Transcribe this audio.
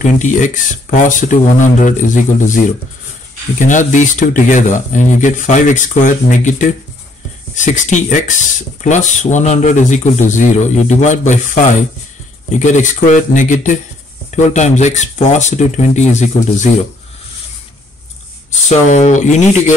20x positive 100 is equal to 0. You can add these two together and you get 5x squared negative 60x plus 100 is equal to 0. You divide by 5, you get x squared negative 12 times x positive 20 is equal to 0. So you need to get